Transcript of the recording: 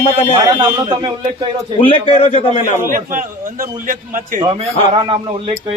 તમે મારા નામનો તમે ઉલ્લેખ કર્યો છે. ઉલ્લેખ કર્યો છે તમે નામનો. અંદર ઉલ્લેખમાં છે. તમે મારા નામનો ઉલ્લેખ કર્યો.